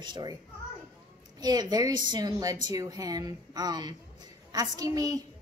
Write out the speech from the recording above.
Story. It very soon led to him asking me.